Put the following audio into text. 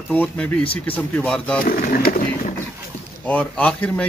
बटोत में भी इसी किस्म की वारदात उन्होंने की और आखिर में।